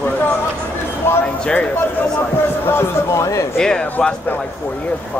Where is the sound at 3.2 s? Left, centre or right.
Left.